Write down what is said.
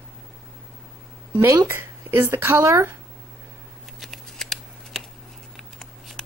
Mink is the color.